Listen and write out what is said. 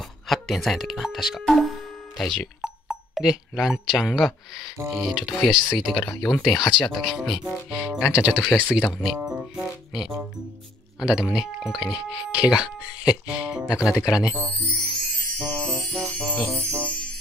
8.3やったっけな、確か。体重。で、ランちゃんが、ちょっと増やしすぎてから4.8やったっけね。ランちゃんちょっと増やしすぎだもんね。ね。あんたでもね、今回ね、毛がなくなってからね。ね。